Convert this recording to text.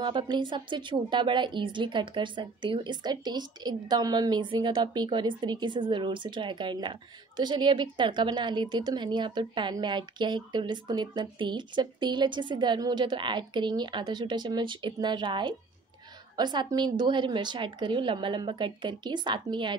आप अपने हिसाब से छोटा बड़ा ईजिली कट कर सकते हो। इसका टेस्ट एकदम अमेजिंग है, तो आप एक और इस तरीके से ज़रूर से ट्राई करना। तो चलिए अब एक तड़का बना लेते हैं। तो मैंने यहाँ पर पैन में ऐड किया है 1 टेबल स्पून इतना तेल। जब तेल अच्छे से गर्म हो जाए तो ऐड करेंगे आधा छोटा चम्मच इतना राई और साथ में 2 हरी मिर्च ऐड कर रही हूँ लंबा लंबा कट करके। साथ में ऐड